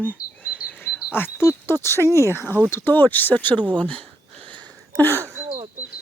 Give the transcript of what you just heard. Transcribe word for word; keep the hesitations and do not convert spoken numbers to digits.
А тут тут ще ні, а от тут все червоне. О, то.